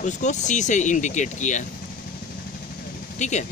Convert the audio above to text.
उसको सी से इंडिकेट किया है, ठीक है।